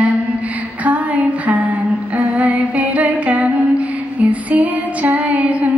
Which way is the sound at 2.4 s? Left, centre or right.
Right.